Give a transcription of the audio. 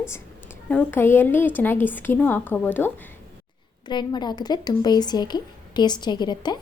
ನಾವು ಕೈಯಲ್ಲಿ ಚೆನ್ನಾಗಿ ಇಸ್ಕಿನೂ ಹಾಕೋಬೋದು. ಗ್ರೈಂಡ್ ಮಾಡಿ ಹಾಕಿದ್ರೆ ತುಂಬ ಈಸಿಯಾಗಿ ಟೇಸ್ಟಿಯಾಗಿರುತ್ತೆ.